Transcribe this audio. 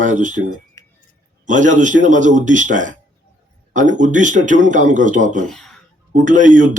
माझ्या दृष्टीनं माझं उद्दिष्ट आहे आणि उद्दिष्ट ठेवून काम करतो आपण. कुठलंही युद्ध.